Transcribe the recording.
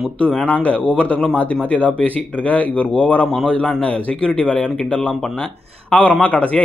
முத்து வேணாங்க. ஒவ்வொருத்தங்களும் மாற்றி மாற்றி ஏதாவது பேசிகிட்டு இருக்க, இவர் ஓவராக மனோஜ்லாம் என்ன செக்யூரிட்டி வேலையான்னு கிண்டல்லாம் பண்ண, அப்புறமா கடைசியாக.